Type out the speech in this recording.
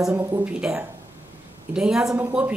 Zama kofi ɗaya. Idan ya zama kofi.